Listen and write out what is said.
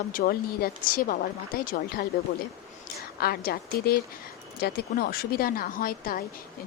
জল নিয়ে যাচ্ছে বাবার মাথায় জল ঢালবে বলে। আর যাত্রীদের যাতে কোনো অসুবিধা না হয় তাই।